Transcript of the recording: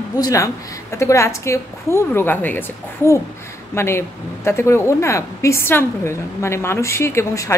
বুঝলাম তাতে করে আজকে খুব রোগা হয়ে গেছে, খুব মানে তাতে করে ওর না বিশ্রাম প্রয়োজন, মানে মানসিক এবং শারীরিক।